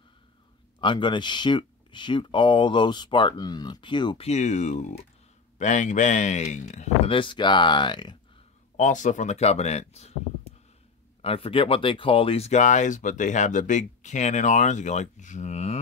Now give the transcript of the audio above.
I'm going to shoot all those Spartans. Pew, pew. Bang, bang. And this guy, also from the Covenant. I forget what they call these guys, but they have the big cannon arms. You go like,